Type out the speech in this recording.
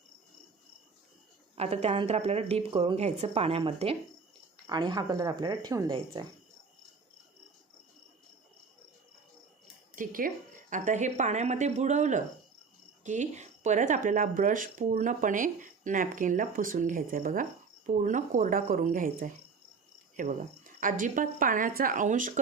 आता त्यानंतर आपल्याला डीप करून घ्यायचं पाण्यामध्ये आणि हा कलर आपल्याला ठेवून द्यायचा आहे. ठीक आहे, आता हे पाण्यामध्ये बुडवलं की परत आपल्याला ब्रश पूर्णपणे नॅपकिनला पुसून घ्यायचं आहे. बघा, पूर्ण कोरडा करून घ्यायचा आहे. हे बघा, अजिबात पाण्याचा अंश.